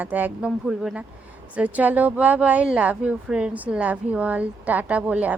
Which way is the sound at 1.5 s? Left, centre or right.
Right.